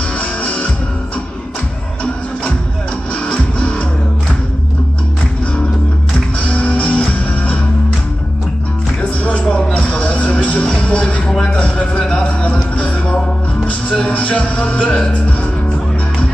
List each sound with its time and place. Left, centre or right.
0.2 s music: left
3.3 s music: left
6.4 s music: left
9.2 s music: left
9.8 s music: left
11.2 s music: centre
12.0 s a sound: left
12.7 s music: left